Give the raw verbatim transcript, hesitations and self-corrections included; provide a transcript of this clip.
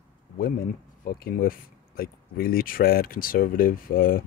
Women fucking with like really trad conservative uh,